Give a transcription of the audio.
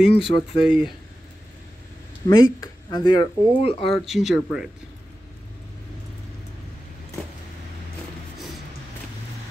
Things what they make, and they are all are gingerbread.